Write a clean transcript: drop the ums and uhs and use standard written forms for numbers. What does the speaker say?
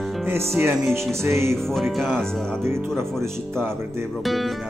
Eh sì amici, sei fuori casa, addirittura fuori città per dei problemini.